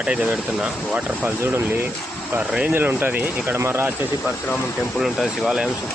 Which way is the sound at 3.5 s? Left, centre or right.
Right.